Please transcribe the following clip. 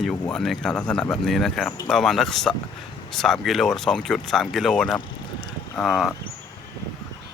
อยู่หัวนี่ครับลักษณะแบบนี้นะครับ ประมาณสัก3 กิโล2.3 กิโลนะครับ